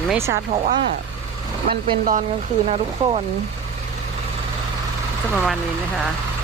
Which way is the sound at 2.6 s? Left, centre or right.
Right.